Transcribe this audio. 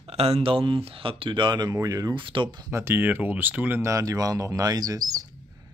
En dan hebt u daar een mooie rooftop met die rode stoelen daar die wel nog nice is.